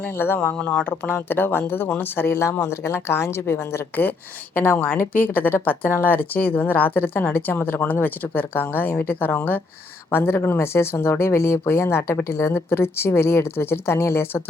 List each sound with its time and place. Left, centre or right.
0.0 s speech: left
0.3 s speech: centre
1.0 s speech: left